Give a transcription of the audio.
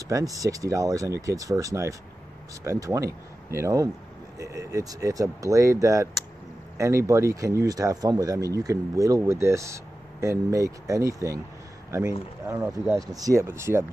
Spend $60 on your kid's first knife. Spend 20. You know, it's a blade that anybody can use to have fun with. I mean, you can whittle with this and make anything. I mean, I don't know if you guys can see it, but you see that?